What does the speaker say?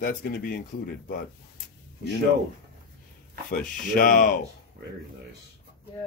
That's going to be included, but you know, for sure. Very nice.